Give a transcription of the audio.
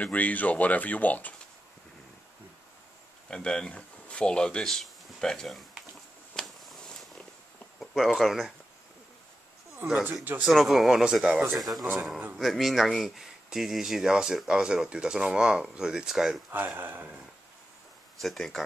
Degrees or whatever you want. And then follow this pattern. これわかるね。だから、その分を乗せたわけ。乗せた。うん。で、みんなに TDC で合わせろって言ったら、そのままそれで使える。接点。